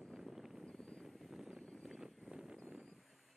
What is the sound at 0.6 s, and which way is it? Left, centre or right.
Vehicle, left.